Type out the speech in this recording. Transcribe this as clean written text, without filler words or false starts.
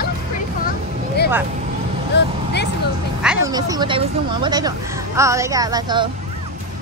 That looks pretty fun. What? This little thing. I didn't even see what they was doing. What they doing? Oh, they got like a.